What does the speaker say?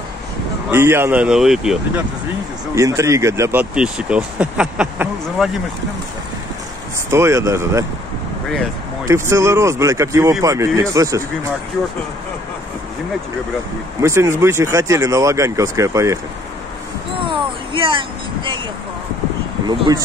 И я, наверное, выпью. Ребята, извините за Интрига для подписчиков. Ну, за Владимира Семеновича. Стоя даже, да? Блядь, мой. Ты в целый рост, блядь, как его памятник, слышишь? Любимый актер. Земля тебе, брат, будет. Мы сегодня с Бычей хотели на Ваганьковское поехать. Ну, я не доехала. Ну, Быч.